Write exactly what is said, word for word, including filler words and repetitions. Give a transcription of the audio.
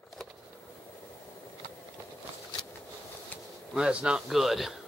That's not good.